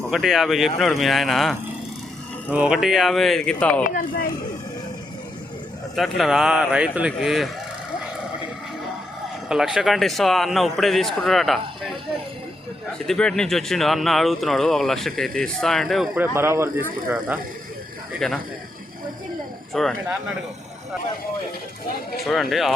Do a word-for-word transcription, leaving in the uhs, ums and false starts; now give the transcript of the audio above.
ఒకటి యాభై చెప్పినాడు మీ ఆయన, నువ్వు ఒకటి యాభై ఐదుకి ఇస్తావు. అట్లా రా రైతులకి ఒక లక్ష కంటే ఇస్తావా అన్న? ఇప్పుడే తీసుకుంటాడట. సిద్దిపేట నుంచి వచ్చిండు అన్న, అడుగుతున్నాడు. ఒక లక్షకి అయితే ఇస్తా అంటే ఇప్పుడే బరాబర్ తీసుకుంటాడట. ఓకేనా? చూడండి చూడండి.